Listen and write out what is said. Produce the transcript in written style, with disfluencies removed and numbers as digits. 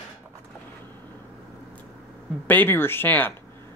Baby Rashan.